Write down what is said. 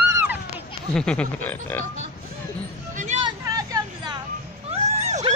肯定他这样子的。